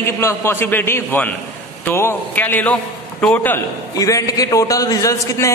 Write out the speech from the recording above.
की पॉसिबिलिटी 1। तो क्या ले लो, टोटल इवेंट के टोटल रिजल्ट्स कितने?